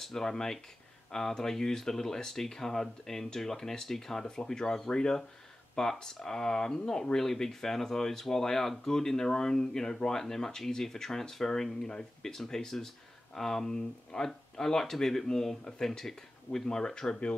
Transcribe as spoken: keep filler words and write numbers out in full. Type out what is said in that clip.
That I make, uh, that I use the little S D card and do like an S D card to floppy drive reader, but uh, I'm not really a big fan of those. While they are good in their own, you know, right, and they're much easier for transferring, you know, bits and pieces, um, I, I like to be a bit more authentic with my retro build.